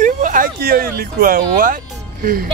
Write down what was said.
Aki hiyo ilikuwa what?